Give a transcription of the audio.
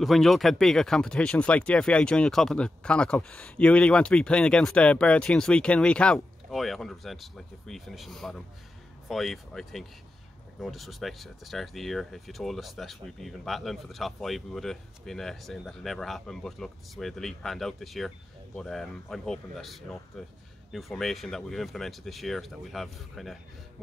When you look at bigger competitions like the FAI Junior Cup and the Connacht Cup, you really want to be playing against the better teams week in, week out. Oh yeah, 100%. Like if we finish in the bottom five, I think, like, no disrespect, at the start of the year, if you told us that we'd be even battling for the top five, we would have been saying that it never happened. But look, this way the league panned out this year. But I'm hoping that, you know, the new formation that we've implemented this year, that we'll have kind of